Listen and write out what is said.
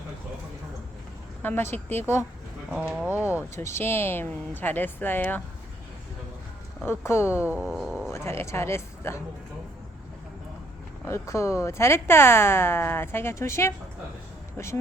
한 번씩 뛰고. 오, 조심. 잘했어요. 어이쿠, 자기 잘했어. 어이쿠, 잘했다. 자기야 조심. 조심.